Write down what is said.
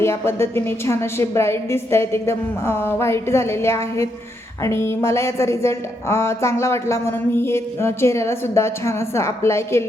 या पद्धतीने छान असे ब्राईट दिसत आहेत, एकदम व्हाईट झालेले आहेत आणि मला याचा रिझल्ट चांगला वाटला म्हणून मी हे चेहऱ्यालासुद्धा छान असं अप्लाय केलं.